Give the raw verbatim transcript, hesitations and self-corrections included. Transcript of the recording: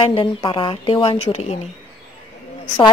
Independen para dewan juri ini. Selain